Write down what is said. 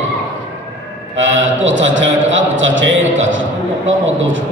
Tuaj txog chaw rov qab mus txog tsev kom tsis pub muaj plaub muaj ntug, tsis